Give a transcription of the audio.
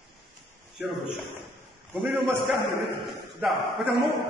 Ще разочок. Коли він вас тягне, да, потягнув.